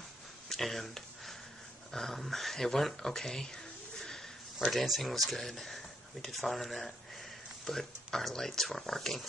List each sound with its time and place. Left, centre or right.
0.5 s a sound: centre
1.9 s speech: centre
4.6 s speech: centre